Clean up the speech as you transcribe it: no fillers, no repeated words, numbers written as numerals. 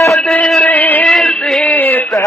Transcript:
دريسيتها.